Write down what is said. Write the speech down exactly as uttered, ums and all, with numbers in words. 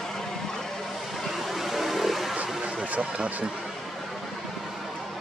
It's up nicely.